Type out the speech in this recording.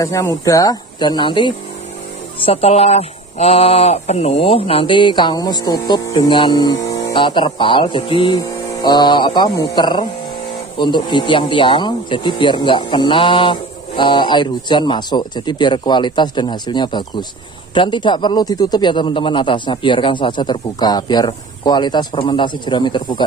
Prosesnya mudah, dan nanti setelah penuh nanti Kang Mus tutup dengan terpal, jadi muter untuk di tiang-tiang, jadi biar nggak kena air hujan masuk, jadi biar kualitas dan hasilnya bagus. Dan tidak perlu ditutup ya teman-teman atasnya, biarkan saja terbuka biar kualitas fermentasi jerami terbuka.